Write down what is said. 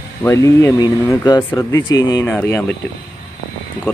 വലിയ മീൻ. നിങ്ങൾക്ക് ശ്രദ്ധിച്ച് കഴിഞ്ഞാൽ അറിയാൻ പറ്റും.